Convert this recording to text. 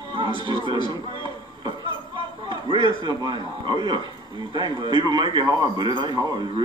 It's just that simple. Real simple, ain't it? Oh yeah. When you think about it. People make it hard, but it ain't hard. It's real.